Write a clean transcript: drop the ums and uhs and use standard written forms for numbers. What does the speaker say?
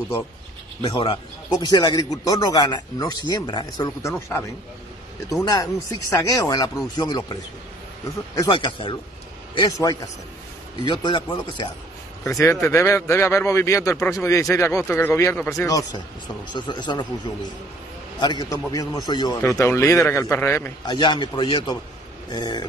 Agricultor mejorar. Porque si el agricultor no gana, no siembra. Eso es lo que ustedes no saben. Esto es un zigzagueo en la producción y los precios. Eso hay que hacerlo. Eso hay que hacerlo. Y yo estoy de acuerdo que se haga. Presidente, ¿debe haber movimiento el próximo 16 de agosto en el gobierno, presidente? No sé, eso no es función mía. Ahora que estoy moviéndome soy yo. Pero usted es un líder en el PRM. Allá en mi proyecto.